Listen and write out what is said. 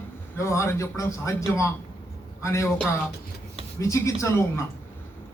వ్యవహారం చెప్పడం సాధ్యమా అనే ఒక విచికిత్సలో ఉన్నా.